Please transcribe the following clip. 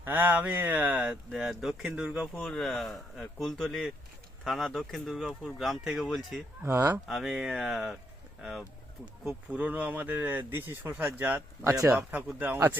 হ্যাঁ, আমি দক্ষিণ দুর্গাপুর, কুলতলি থানা, দক্ষিণ দুর্গাপুর গ্রাম থেকে বলছি। হ্যাঁ। আমি খুব পুরনো আমাদের দেশি শসার জাত, আচ্ছা। বাপ ঠাকুরদা আমল।